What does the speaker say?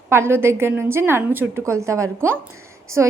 పళ్ళు దగ్గర నుంచి నడుము చుట్టుకొలత వరకు. సో.